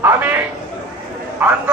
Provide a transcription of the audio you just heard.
আমি।